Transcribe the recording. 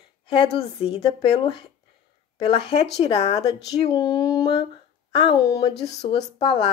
Reduzida pela retirada de uma a uma de suas palavras.